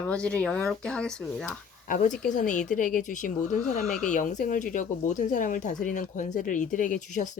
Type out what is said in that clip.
아버지를 영화롭게 하겠습니다. 아버지께서는 이들에게 주신 모든 사람에게 영생을 주려고 모든 사람을 다스리는 권세를 이들에게 주셨습니다.